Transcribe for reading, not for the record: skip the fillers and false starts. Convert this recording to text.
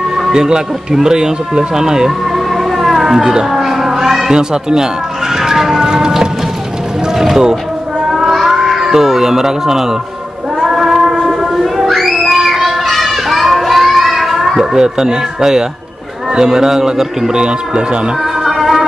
Yang kelakar dimere yang sebelah sana ya. Ini dah. Yang satunya tuh. Tuh, yang merah ke sana tuh. Nggak kelihatan ya. Kayak ya. Yang merah kelakar dimere yang sebelah sana.